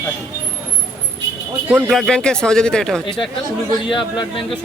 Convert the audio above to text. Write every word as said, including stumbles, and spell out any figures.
কোন ব্লাড ব্যাংকের সহযোগিতা এটা হচ্ছে? এটা একটা উলুবেড়িয়া ব্লাড ব্যাংকের।